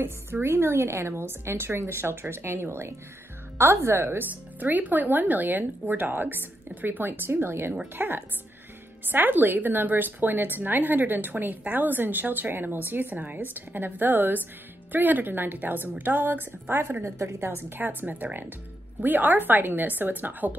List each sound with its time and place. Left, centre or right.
0.0 s a woman's voice: right
4.6 s a woman's voice: right
17.0 s a woman's voice: right
17.4 s a woman's voice: right